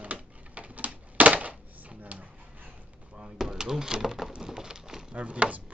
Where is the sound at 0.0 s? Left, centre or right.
Right.